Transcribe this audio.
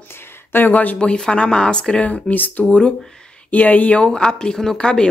Então, eu gosto de borrifar na máscara, misturo, e aí eu aplico no cabelo.